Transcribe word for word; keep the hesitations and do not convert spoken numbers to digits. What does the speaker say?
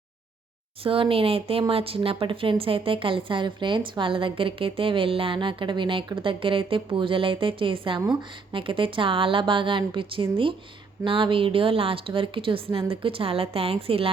So నేనైతే మా చిన్నప్పటి ఫ్రెండ్స్ అయితే కలిసారు ఫ్రెండ్స్, వాళ్ళ దగ్గరికి అయితే వెళ్ళాను. అక్కడ వినాయకుడి దగ్గర అయితే పూజలు అయితే చేశాము. నాకైతే చాలా బాగా అనిపించింది. నా వీడియో లాస్ట్ వరకు చూసినందుకు చాలా thanks. ఇలా.